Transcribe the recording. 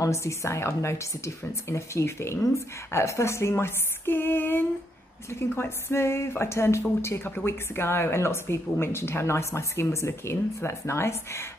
Honestly say I've noticed a difference in a few things. Firstly, my skin is looking quite smooth. I turned 40 a couple of weeks ago and lots of people mentioned how nice my skin was looking, so that's nice.